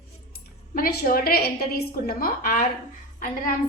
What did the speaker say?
మన షోల్డర్ ఎంత తీసుకున్నామో అండర్ ఆర్మ్.